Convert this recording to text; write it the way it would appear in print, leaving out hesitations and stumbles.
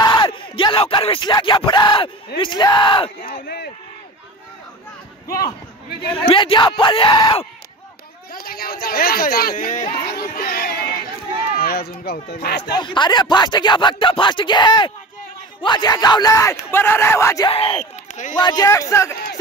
घे लवकर विसल्या, घे पुढे विसल्या. वेद्या पळीव. अरे फास्ट घ्या, फक्त फास्ट घे. वाजे गावलाय, बरोबर आहे. वाजे वाजे.